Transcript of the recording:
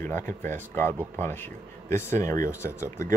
Do not confess, God will punish you. This scenario sets up the